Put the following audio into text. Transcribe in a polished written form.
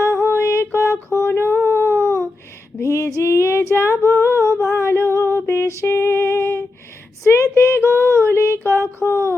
হয়ে কখনো ভিজিয়ে যাব ভালোবেসে। স্মৃতিগুলি কখনো।